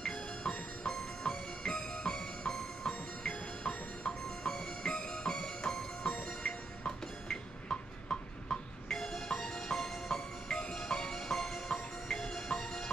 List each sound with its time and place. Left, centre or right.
0.0 s music: centre